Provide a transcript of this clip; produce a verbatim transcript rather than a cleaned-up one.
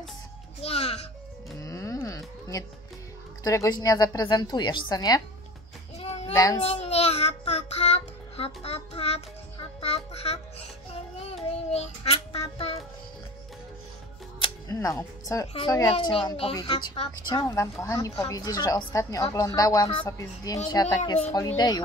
Yeah. Mm, nie, któregoś dnia zaprezentujesz, co nie? Dance. Hop, hop, hop, hop, hop, hop, hop, hop, hop. Hop, hop, hop. No, co, co ja chciałam powiedzieć? Chciałam Wam, kochani, powiedzieć, że ostatnio oglądałam sobie zdjęcia takie z holidayów.